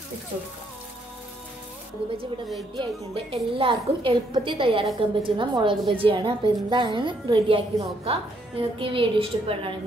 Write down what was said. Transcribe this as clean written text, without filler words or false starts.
വെച്ച് കൊടുക്കാം. മുളക് ബജി ഇവിടെ റെഡി ആയിട്ടുണ്ട്. എല്ലാവർക്കും എളുപ്പത്തിൽ തയ്യാറാക്കാൻ പറ്റുന്ന മുളക് ബജിയാണ്. അപ്പോൾ എന്താണ് റെഡിയാക്കി നോക്കാം. നിങ്ങൾക്ക് ഈ വീഡിയോ ഇഷ്ടപ്പെടുകയാണെങ്കിൽ